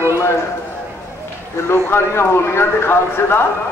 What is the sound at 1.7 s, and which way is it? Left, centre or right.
A man's voice, left.